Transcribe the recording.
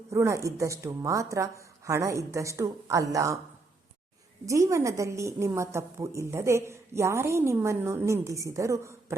ಋಣ ಇದ್ದಷ್ಟು ಮಾತ್ರ, ಹಣ ಇದ್ದಷ್ಟು ಅಲ್ಲ. ಜೀವನದಲ್ಲಿ ನಿಮ್ಮ ತಪ್ಪು ಇಲ್ಲದೆ ಯಾರೇ ನಿಮ್ಮನ್ನು ನಿಂದಿಸಿದರೂ.